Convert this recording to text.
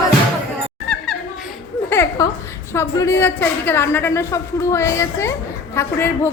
দেখো সবগুলো নিয়ে যাচ্ছে। এদিকে রান্না টান্না সব শুরু হয়ে গেছে, ঠাকুরের ভোগ।